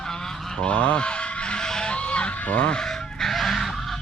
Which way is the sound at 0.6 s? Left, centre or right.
Left.